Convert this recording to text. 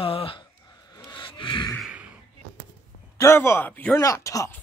Give up! You're not tough.